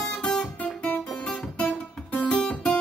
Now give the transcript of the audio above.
(no speech)